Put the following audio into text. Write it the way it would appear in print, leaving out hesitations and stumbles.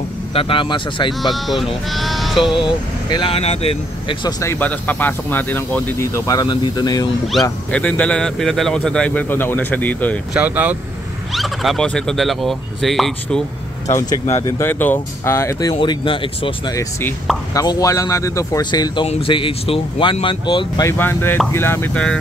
Tatama sa side bag ko, no? So, kailangan natin exhaust na iba, tapos papasok natin ng konti dito para nandito na yung buga. Ito yung pinadala ko sa driver to, nauna siya dito eh. Shout out. Tapos ito dala ko, ZH2. Sound check natin to. Ito yung orig na exhaust na SC. Kakukuha lang natin to for sale tong ZH2. 1 month old, 500 km.